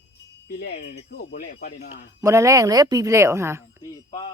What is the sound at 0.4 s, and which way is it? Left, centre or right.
Speech, left.